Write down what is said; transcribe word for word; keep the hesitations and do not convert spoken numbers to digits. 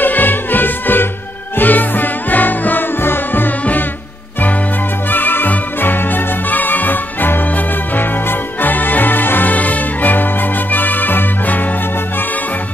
Ti si drago.